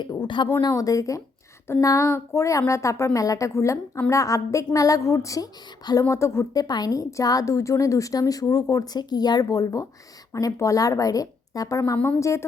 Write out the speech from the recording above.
উঠাবো না ওদেরকে। তো না করে আমরা তারপর মেলাটা ঘুরলাম। আমরা আর্ধেক মেলা ঘুরছি, ভালো মতো ঘুরতে পাইনি, যা দুজনে দুষ্টামি শুরু করছে কি আর বলবো, মানে বলার বাইরে। তারপর মাম্মাম যেহেতু।